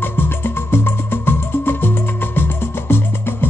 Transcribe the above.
(no speech)